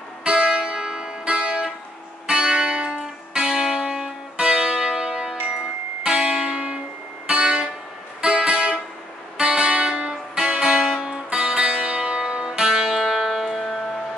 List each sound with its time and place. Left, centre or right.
0.2 s music: centre